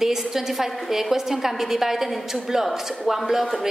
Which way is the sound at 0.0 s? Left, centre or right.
Centre.